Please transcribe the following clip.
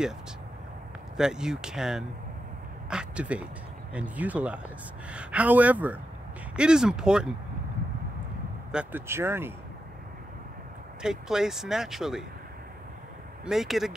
Gift that you can activate and utilize. However, it is important that the journey take place naturally. Make it a